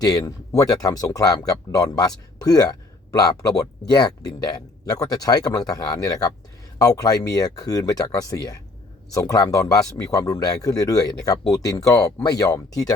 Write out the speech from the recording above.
จนว่าจะทำสงครามกับดอนบัส เพื่อปราบกบฏแยกดินแดน แล้วก็จะใช้กำลังทหารเนี่ยแหละครับ เอาไครเมียคืนมาจากรัสเซีย สงครามดอนบัสมีความรุนแรงขึ้นเรื่อยๆนะครับปูตินก็ไม่ยอมที่จะ